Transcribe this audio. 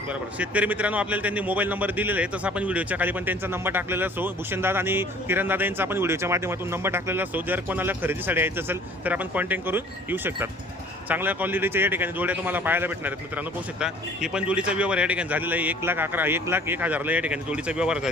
बरोबर. शेतकरी मित्रांनो, आपल्याला त्यांनी मोबाईल नंबर दिलेला आहे. तसं आपण व्हिडिओच्या खाली पण त्यांचा नंबर टाकलेला असतो. भूषणदादा आणि किरणदादा यांचा आपण व्हिडिओच्या माध्यमातून नंबर टाकलेला असतो. जर कोणाला खरेदीसाठी यायचं असेल तर आपण कॉन्टॅक्ट करून येऊ शकतात. चांगल्या क्वालिटीच्या या ठिकाणी जोड्या तुम्हाला पाहायला भेटणार आहेत मित्रांनो. पाहू शकता, ही पण जोडीचा व्यवहार या ठिकाणी झालेला आहे. 1,11,000ला या ठिकाणी जोडीचा व्यवहार झालेला.